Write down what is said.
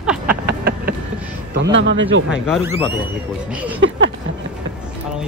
どんな豆情報。はい、ガールズバーとか結構多いですね。